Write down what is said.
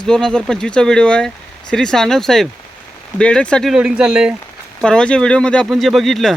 2025चा video आहे. श्री सानप साहेब बेडकसाठी loading चाललं आहे. परवाच्या व्हिडिओमध्ये आपण जे बघितलं.